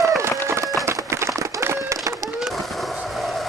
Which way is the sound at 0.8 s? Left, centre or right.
Right.